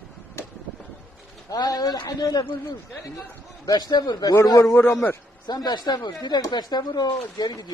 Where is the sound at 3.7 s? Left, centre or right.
Left.